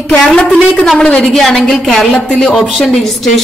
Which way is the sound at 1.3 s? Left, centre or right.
Centre.